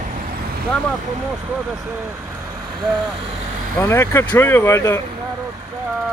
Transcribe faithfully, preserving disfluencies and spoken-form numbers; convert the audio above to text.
Samo ako može to da se... Da Pa neka čuju, valjda. Narod da.